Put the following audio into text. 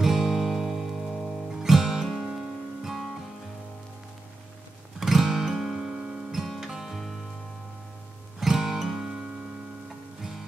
(no speech)